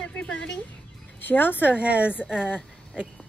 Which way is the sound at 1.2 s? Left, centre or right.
Left.